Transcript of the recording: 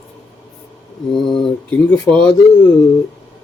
King Fahd.